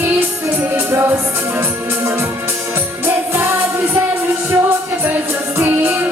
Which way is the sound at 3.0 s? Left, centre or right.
Right.